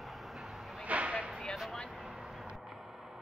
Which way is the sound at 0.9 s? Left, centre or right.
Right.